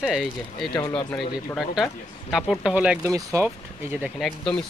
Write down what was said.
এই যে এটা হলো আপনার এই যে প্রোডাক্টটা, কাপড়টা হলো একদমই সফট। এই যে দেখেন একদমই।